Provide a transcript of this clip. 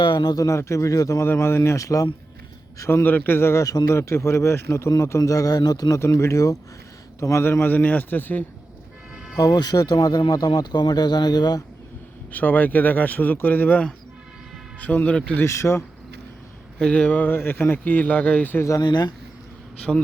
নতুন আরেকটি ভিডিও তোমাদের মাঝে নিয়ে আসলাম। সুন্দর একটি জায়গা, সুন্দর একটি পরিবেশ, নতুন নতুন জায়গায় নতুন নতুন ভিডিও তোমাদের মাঝে নিয়ে আসতেছি। অবশ্যই তোমাদের মতামত কমেন্টে জানিয়ে দিবা, সবাইকে দেখার সুযোগ করে দিবা। সুন্দর একটি দৃশ্য। এই যে এভাবে এখানে কি লাগাইছে জানি না, সুন্দর।